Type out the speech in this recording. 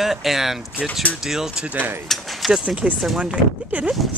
And get your deal today. Just in case they're wondering, they did it.